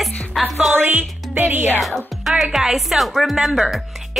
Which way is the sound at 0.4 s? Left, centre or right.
Centre.